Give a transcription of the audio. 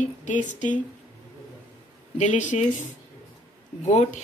Tasty, delicious goat.